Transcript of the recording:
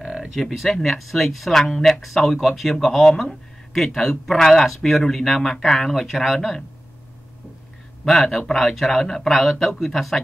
ជាពិសេសអ្នកស្លេកស្លាំង អ្នកខ្សោយគ្រាប់ឈាមក្រហមហ្នឹង គេត្រូវប្រើអា Spirulina maca ហ្នឹងឲ្យច្រើនណា។ បាទ ត្រូវប្រើច្រើន ប្រើទៅគឺថាសាច់។